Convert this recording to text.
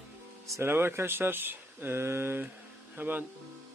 Selam arkadaşlar. Hemen.